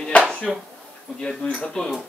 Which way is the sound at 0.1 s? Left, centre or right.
Left.